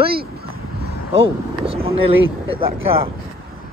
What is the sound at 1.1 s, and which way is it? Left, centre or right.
Speech, centre.